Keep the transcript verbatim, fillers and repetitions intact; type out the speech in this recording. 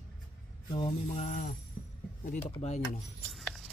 So may mga nandito kabayan niya, no.